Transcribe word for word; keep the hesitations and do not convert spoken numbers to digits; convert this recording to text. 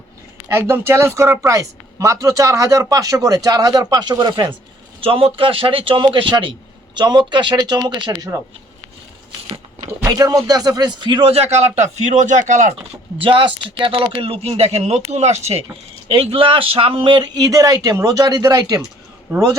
একদম চ্যালেঞ্জ করার প্রাইস মাত্র চার হাজার পাঁচশো করে, চার হাজার পাঁচশো করে ফ্রেন্ডস। চমৎকার শাড়ি, চমকের শাড়ি, চমৎকার শাড়ি, চমকের শাড়ি, শোনাও। তো এটার মধ্যে আছে ফ্রেন্ডস ফিরোজা কালারটা, ফিরোজা কালার। জাস্ট ক্যাটালগের লুকিং দেখেন, নতুন আসছে। এইগুলা সামনের ঈদের আইটেম, রোজার ঈদের আইটেম, রোজা।